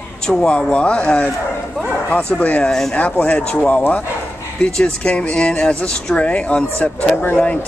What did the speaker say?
Chihuahua, possibly an Applehead Chihuahua. Peaches came in as a stray on September